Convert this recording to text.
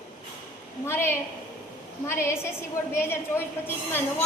મારે SSC board 2024-25માં.